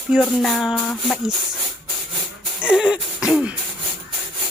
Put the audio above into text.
Pure na mais.